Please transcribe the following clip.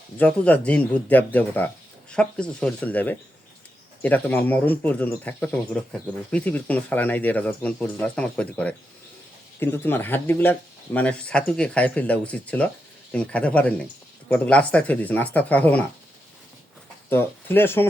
যত যা জিন ভূত দেব দেবতা সব কিছু সরে চলে যাবে। এটা তোমার মরণ পর্যন্ত থাকবে, তোমাকে রক্ষা করবে। পৃথিবীর কোনো শালা নাই যে এটা যতক্ষণ পর্যন্ত আসে তোমার ক্ষতি করে। কিন্তু তোমার হাড্ডিগুলা মানে ছাতুকে খাইয়ে ফেলা উচিত ছিল, তুমি খেতে পারেননি। কতগুলো আস্থা থুয়ে দিয়েছেন, আস্থা খাওয়া হবে না। তো ফুলের সমস্যা।